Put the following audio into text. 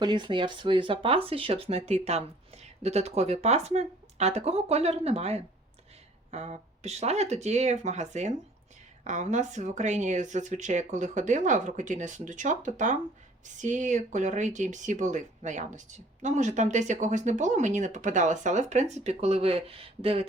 Полізла я в свої запаси, щоб знайти там додаткові пасми, а такого кольору немає. Пішла я тоді в магазин. А у нас в Україні зазвичай, коли ходила в рукодільний сундучок, то там всі кольори DMC були в наявності. Ну, може, там десь якогось не було, мені не попадалося, але, в принципі, коли ви дивитесь